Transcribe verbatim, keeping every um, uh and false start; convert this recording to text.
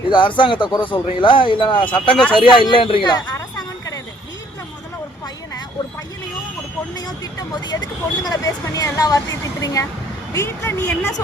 இது அரசாங்கத்தை குறை சொல்றீங்களா, இல்ல சட்டங்கள் சரியா இல்லைன்றீங்களா? அரசாங்கம் கிடையாது. வீட்டுல முதல்ல ஒரு பையனை ஒரு பையனையோ ஒரு பொண்ணையோ திட்டும் போது எதுக்கு பொண்ணுங்களை பேஸ் பண்ணி எல்லா வார்த்தையும் திட்டுறீங்க? வீட்டுல நீ என்ன?